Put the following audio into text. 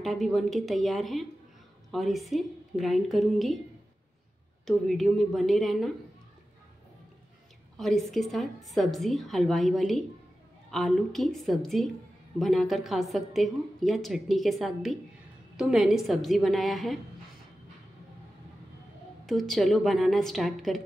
आटा भी बन के तैयार है और इसे ग्राइंड करूँगी, तो वीडियो में बने रहना। और इसके साथ सब्ज़ी, हलवाई वाली आलू की सब्ज़ी बनाकर खा सकते हो या चटनी के साथ भी। तो मैंने सब्ज़ी बनाया है, तो चलो बनाना स्टार्ट करते।